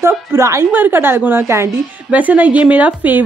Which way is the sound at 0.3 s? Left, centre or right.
Right.